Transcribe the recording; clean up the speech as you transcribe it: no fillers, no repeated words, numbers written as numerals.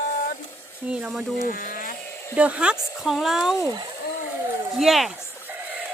นี่เรามาดู The Hulk ของเรา Yes.